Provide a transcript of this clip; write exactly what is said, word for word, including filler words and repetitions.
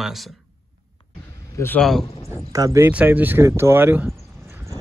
Massa. Pessoal, acabei de sair do escritório.